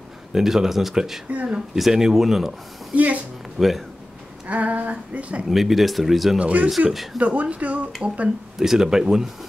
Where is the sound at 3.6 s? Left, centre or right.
Centre.